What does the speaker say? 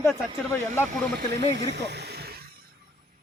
சச்சரவு எல்லா குடும்பத்திலையுமே இருக்கும்.